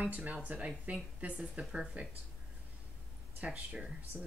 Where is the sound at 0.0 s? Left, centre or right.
Right.